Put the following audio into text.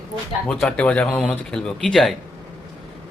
ভোর 4টে বাজে, এখনো মনে হচ্ছে খেলবে। কি চাই?